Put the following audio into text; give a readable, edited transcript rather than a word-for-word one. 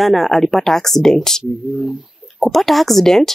Alipata accident. Kupata accident.